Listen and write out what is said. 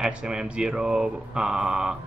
XMM0.